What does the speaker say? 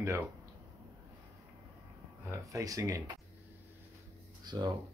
Window facing in. So